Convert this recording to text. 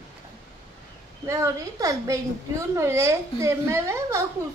Ve, ahorita el 21 de este mes, ve, va a.